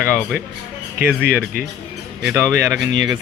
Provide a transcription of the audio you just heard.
টাকা হবে কেজি আর কি। এটা হবে এর আগে নিয়ে গেছি।